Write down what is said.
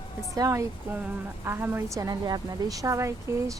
আসসালামু আলাইকুম, আহামরি চ্যানেলে আপনাদের সবাইকে।